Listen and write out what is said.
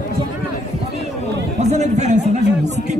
Fazendo a diferença, né, Júnior? O que